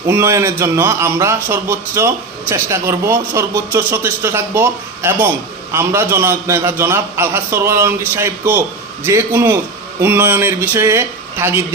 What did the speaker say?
উন্নয়নের জন্য আমরা সর্বোচ্চ চেষ্টা করব, সর্বোচ্চ সচেষ্ট থাকব এবং আমরা জনাব আলহাজ সরওয়ার আলমগীর সাহেবকেও যে কোনো উন্নয়নের বিষয়ে তাগিদ।